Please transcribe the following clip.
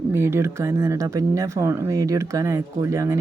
Video എടുക്കാൻ എന്നിട്ട് അപ്പം എന്നെ ഫോൺ വീഡിയോ എടുക്കാൻ അയക്കൂല. അങ്ങനെ.